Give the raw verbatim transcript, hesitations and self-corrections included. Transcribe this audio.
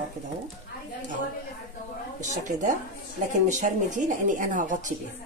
كده اهو اهو بالشكل ده، لكن مش هرمي دي لاني أنا هغطي بيها.